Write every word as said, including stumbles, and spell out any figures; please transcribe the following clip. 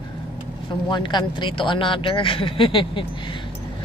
From one country to another.